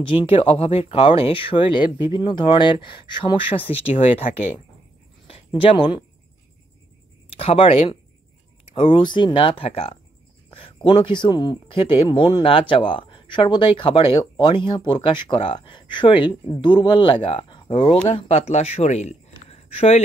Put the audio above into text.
জিঙ্কের অভাবের কারণে শরীরে বিভিন্ন ধরনের সমস্যা সৃষ্টি হয়ে থাকে, যেমন খাবারে রুচি না থাকা, কোনো কিছু খেতে মন না চাওয়া, সর্বদাই খাবারে অনীহা প্রকাশ করা, শরীর দুর্বল লাগা, রোগা পাতলা শরীর।